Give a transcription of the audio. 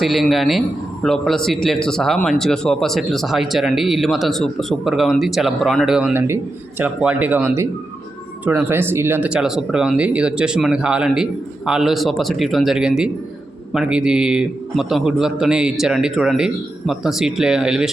Ceiling కానీ లోపల seat lights సహా మంచిగా సోఫా సెట్లు సహా ఇచ్చారండి. ఇల్లు మాత్రం సూపర్గా ఉంది. చాలా బ్రాండెడ్గా ఉందండి. చాలా క్వాలిటీగా ఉంది. చూడండి ఫ్రెండ్స్, ఇల్లు అంతా చాలా సూపర్గా ఉంది. ఇది వచ్చేసి మనకి హాల్ అండి. హాల్లో సోఫా సెట్ ఇవ్వడం జరిగింది. మనకి ఇది మొత్తం వుడ్ వర్క్ తోనే ఇచ్చారండి. చూడండి, మొత్తం సీట్లు ఎలివేషన్.